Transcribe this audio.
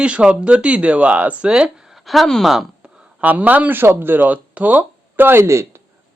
শব্দটি দেওয়া আছে হাম্মাম। হাম্মাম শব্দের অর্থ টয়লেট।